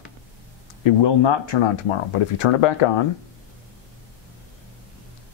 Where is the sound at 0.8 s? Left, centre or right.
Left.